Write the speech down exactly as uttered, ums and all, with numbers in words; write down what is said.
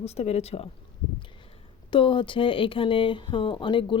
বুঝতে পেরেছ? তো হচ্ছে এখানে অনেকগুলো।